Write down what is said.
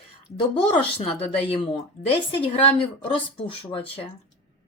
До борошна додаємо 10 грамів розпушувача.